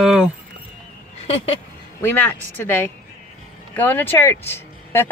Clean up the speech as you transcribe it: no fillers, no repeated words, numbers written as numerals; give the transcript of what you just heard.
We matched today. Going to church.